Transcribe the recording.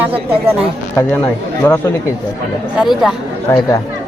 কাজিয়া নাই। কাজিয়া নাই। ল'ৰা ছোৱালী কেইটা আছিলে? চাৰিটা। চাৰিটা।